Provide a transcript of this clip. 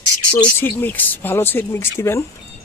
তো seed mix, ভালো seed mix দিবেন।